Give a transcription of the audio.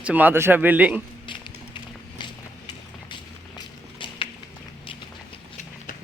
হচ্ছে মাদ্রাসা বিল্ডিং।